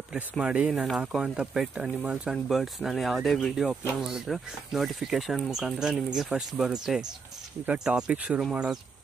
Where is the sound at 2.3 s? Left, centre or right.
Centre.